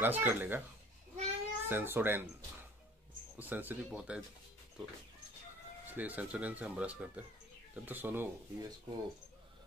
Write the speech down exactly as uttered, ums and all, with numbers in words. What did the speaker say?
Brush कर लेगा Sensodyne, तो सेंसिटिव होता है तो इसलिए सेंसोडाइन से हम ब्रश करते हैं। तब तो सोनू ये इसको।